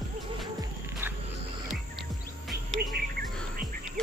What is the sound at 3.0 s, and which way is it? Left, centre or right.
Cricket, right.